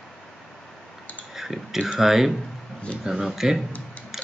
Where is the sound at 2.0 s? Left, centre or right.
Centre.